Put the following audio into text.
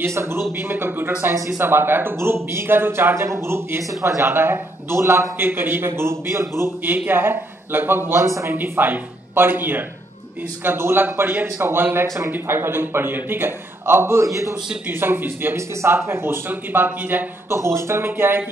ये सब group B में कंप्यूटर साइंस ये सब आता है। तो ग्रुप बी का जो चार्ज है वो ग्रुप ए से थोड़ा ज्यादा है, 2 लाख के करीब है ग्रुप बी, और ग्रुप ए क्या है लगभग 175 पर ईयर, इसका 2 लाख पर ईयर, इसका 1,75,000 पर ईयर, ठीक है। अब ये तो सिर्फ ट्यूशन फीस थी। अब इसके साथ में हॉस्टल की बात की जाए तो हॉस्टल में क्या है कि